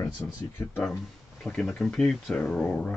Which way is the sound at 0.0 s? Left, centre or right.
Left.